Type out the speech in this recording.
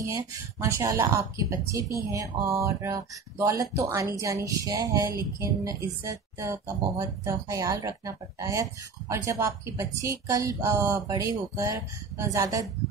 हैं। माशाअल्लाह आपके बच्चे भी हैं और दौलत तो आनी जानी शय है, लेकिन इज़्ज़त का बहुत ख़याल रखना पड़ता है। और जब आपके बच्चे कल बड़े होकर ज़्यादा।